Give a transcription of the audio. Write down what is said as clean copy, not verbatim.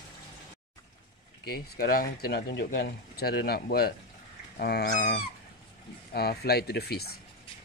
Okay, sekarang kita nak tunjukkan cara nak buat fly to the feast.